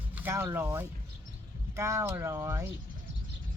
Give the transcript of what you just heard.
900 900.